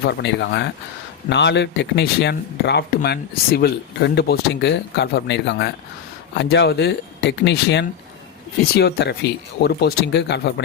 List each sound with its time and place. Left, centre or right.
0.1 s speech: left